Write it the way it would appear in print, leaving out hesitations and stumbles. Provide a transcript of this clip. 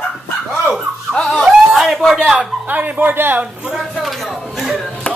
Oh! Uh-oh! Iron board down! Iron board down! What I tell y'all?